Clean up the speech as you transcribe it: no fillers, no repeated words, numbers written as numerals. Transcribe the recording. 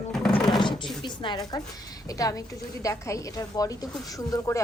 নতুন চলে আসছে থ্রি পিস নায়রা কাট। এটা আমি একটু যদি দেখাই, এটার বডিতে খুব সুন্দর করে।